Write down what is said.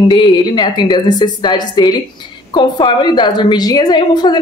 Ele, né, atender as necessidades dele. Conforme ele dá as dormidinhas, aí eu vou fazendo.